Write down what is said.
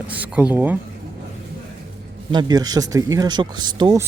Скло. Набір 6 іграшок.